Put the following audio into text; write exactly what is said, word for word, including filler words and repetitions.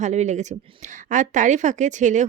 ভালোই লেগেছে। আর তারই ফাঁকে ছেলে।